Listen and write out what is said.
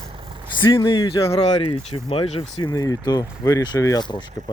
Всі ниють аграрії, чи майже всі ниють, то вирішив я трошки.